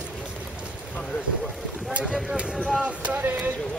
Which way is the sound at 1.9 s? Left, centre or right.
Right.